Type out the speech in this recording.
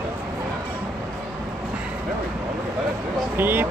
P.